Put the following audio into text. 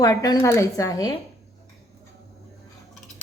वाटण घालायचं आहे.